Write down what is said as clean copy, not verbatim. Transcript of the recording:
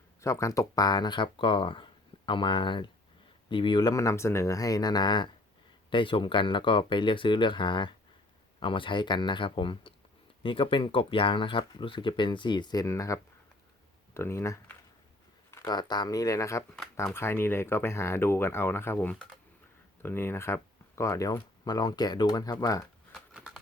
ชอบการตกปลานะครับ ก็เอามา รีวิวแล้วมานำเสนอให้นาๆ ได้ชมกันแล้วก็ไปเลือกซื้อเลือกหา เอามาใช้กันนะครับผม นี่ก็เป็นกบยางนะครับ รู้สึกจะเป็น4เซนนะครับ ตัวนี้นะ ก็ตามนี้เลยนะครับ ตามค่ายนี้เลยก็ไปหาดูกันเอานะครับผม ตัวนี้นะครับ ก็เดี๋ยวมาลองแกะดูกันครับว่า